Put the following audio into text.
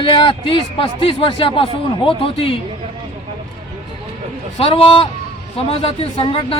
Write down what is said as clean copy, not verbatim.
गेल्या 30-35 वर्षापासून होत होती. सर्व समाजातील संघटना.